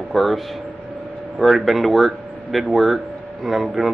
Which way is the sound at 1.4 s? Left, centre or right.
Centre.